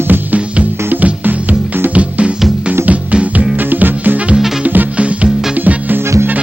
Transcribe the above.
(no speech)